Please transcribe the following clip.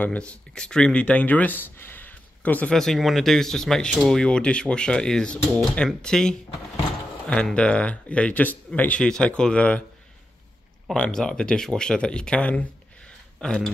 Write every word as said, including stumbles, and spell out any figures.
It's extremely dangerous. Of course, the first thing you want to do is just make sure your dishwasher is all empty, and uh, yeah, you just make sure you take all the items out of the dishwasher that you can, and